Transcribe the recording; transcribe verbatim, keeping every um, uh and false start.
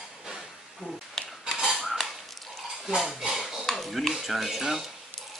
Wow. Unique jajang.